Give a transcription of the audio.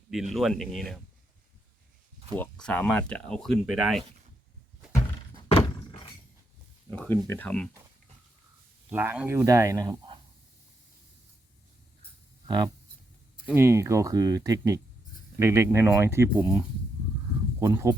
ดินร่วนอย่างนี้นะครับปลวกสามารถจะเอาขึ้นไปได้ เอาขึ้นไปทำ ล้างอยู่ได้นะครับ ครับ นี่ก็คือเทคนิค เล็กๆน้อยๆที่ผม ค้นพบ